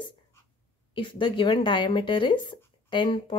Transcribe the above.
If the given diameter is 10.